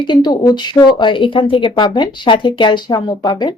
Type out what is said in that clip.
কিন্তু উৎস এখান থেকে পাবেন, সাথে ক্যালসিয়ামও পাবেন।